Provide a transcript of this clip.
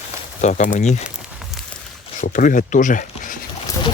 Так, а мені що, пригать теж?